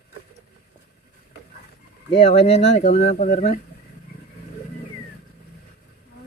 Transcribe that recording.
Hindi, okay na yun, ma'am. Ikaw na lang pumirma.